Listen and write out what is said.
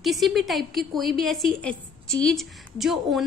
किसी भी टाइप की कोई भी ऐसी चीज जो